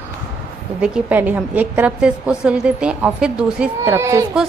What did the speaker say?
तो देखिए पहले हम एक तरफ से इसको सिल देते हैं और फिर दूसरी तरफ से इसको।